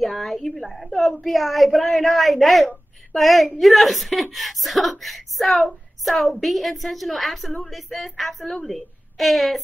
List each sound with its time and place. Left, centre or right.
0.0 s a woman's voice: centre